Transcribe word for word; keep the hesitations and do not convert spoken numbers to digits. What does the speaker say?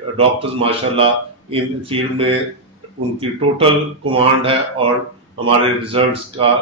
Doctors माशाल्लाह इन field में उनकी टोटल कमांड है और हमारे रिजल्ट्स का।